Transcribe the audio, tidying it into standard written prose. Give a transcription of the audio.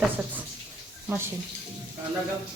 तसंच मशीन.